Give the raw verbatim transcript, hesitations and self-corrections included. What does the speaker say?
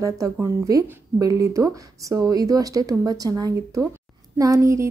ತಗೊಂಡ್ವಿ ಬೆಳ್ಳಿದು. ಸೊ ಇದು ಅಷ್ಟೇ ತುಂಬ ಚೆನ್ನಾಗಿತ್ತು. ನಾನು ಈ ರೀತಿ.